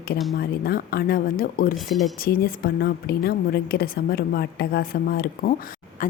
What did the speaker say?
வைக்கிற மாதிரி தான். ஆனால் வந்து ஒரு சில சேஞ்சஸ் பண்ணோம் அப்படின்னா முருங்கைக்கீரை சாம்பார் ரொம்ப அட்டகாசமாக இருக்கும்.